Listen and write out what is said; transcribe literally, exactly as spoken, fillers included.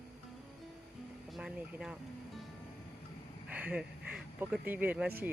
ประมาณนี้พี่น้อง ปกติเบสมาฉีด